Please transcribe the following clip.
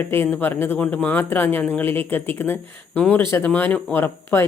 എന്ന് പറഞ്ഞതുകൊണ്ട് മാത്രമാണ് ഞാൻ നിങ്ങളിലേക്ക് എത്തിക്കുന്നത്. 100% ഉറപ്പായിട്ട്.